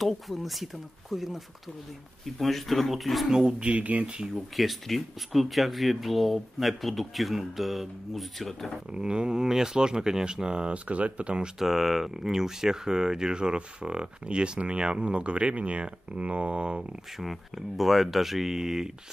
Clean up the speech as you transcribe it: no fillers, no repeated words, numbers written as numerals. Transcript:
Толкова наситена клавирна фактура да има. И понеже сте работили с много диригенти и оркестри, с кои от тях ви е било най-продуктивно да музицирате? Ну, мне сложно, конечно, сказать, потому что не у всех дирижеров есть на меня много времени, но, в общем, бывают даже и